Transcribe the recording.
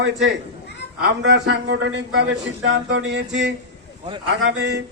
হয়েছে। আমরা সাংগঠনিকভাবে সিদ্ধান্ত নিয়েছি আগামী।